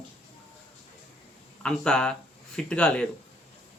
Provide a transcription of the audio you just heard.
అంత ఫిట్గా లేదు.